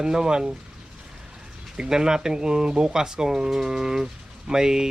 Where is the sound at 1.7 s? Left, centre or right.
Centre.